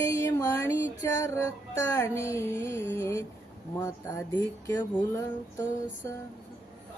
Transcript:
बेईमानीच्या रक्ताने मताधिक्य भुलवतोस.